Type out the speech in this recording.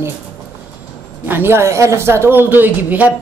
Yani ya Elif zaten olduğu gibi hep.